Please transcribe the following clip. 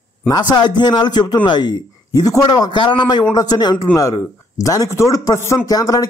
NASA అధ్యయనాలు చెబుతున్నాయి. ఇది కూడా ఒక కారణమై ఉండొచ్చని అంటున్నారు. దానికి తోడు ప్రస్తుతం కేంద్రానికి